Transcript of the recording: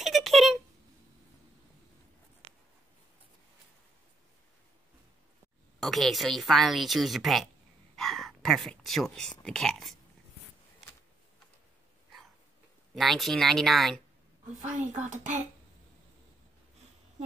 See the kitten? Okay, so you finally choose your pet. Perfect choice, the cats. 19.99. We finally got the pet.